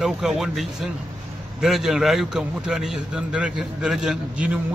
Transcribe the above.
Ɗauka wanda ya san darajar rayukan mutane, ya san darajar jinin.